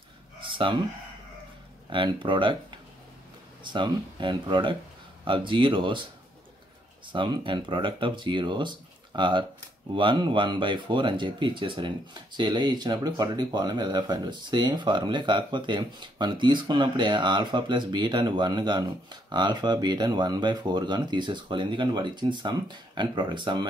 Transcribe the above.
Sum and product of zeros, sum and product of zeros are 1 1 by 4 అని చెప్పి ఇచ్చేసారండి. So ఇలా ఇచ్చినప్పుడు quadratic polynomial ఎలా find? Same formula, కాకపోతే మనం తీసుకున్నప్పుడే ఆల్ఫా ప్లస్ బీటాని వన్ గాను, ఆల్ఫా బీటాని 1 బై 4 గాను తీసేసుకోవాలి. ఎందుకంటే వాడు ఇచ్చింది sum and product, sum.